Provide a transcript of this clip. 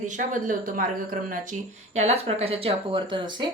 दिशा बदलवतं मार्गक्रमणाची, यालाच प्रकाशाचे अपवर्तन असे.